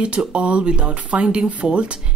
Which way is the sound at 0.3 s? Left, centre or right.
Right.